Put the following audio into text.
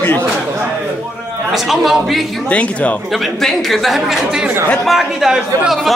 Biertje. Is anderhalf biertje? Denk het wel. Ja, maar denken, daar heb ik echt geen tering aan. Het maakt niet uit. Jawel, dat.